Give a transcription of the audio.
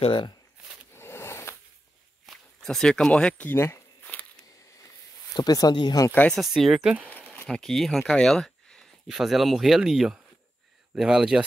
Galera. Essa cerca morre aqui, né? Tô pensando em arrancar essa cerca aqui, arrancar ela e fazer ela morrer ali, ó. Levar ela dia